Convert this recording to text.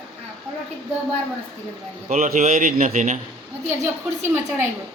હા, પલોઠી 10-12 વર્ષથી નથી વાળી. પલોઠી વાયરી જ નથી ને? અત્યારે જો ખુરશીમાં ચડાવ્યો.